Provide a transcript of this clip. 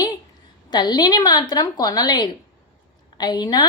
తల్లిని మాత్రం కొనలేదు. అయినా.